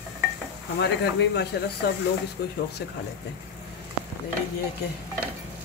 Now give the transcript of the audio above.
हमारे घर में भी माशाल्लाह सब लोग इसको शौक़ से खा लेते हैं, लेकिन ये है कि।